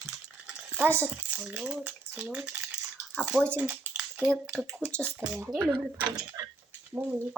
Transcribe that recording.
Перше солодке, солодке, а потім таке пекуче стає. Я люблю пекуче. Тому мені.